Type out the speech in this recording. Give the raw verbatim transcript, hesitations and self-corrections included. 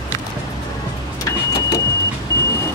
(no speech)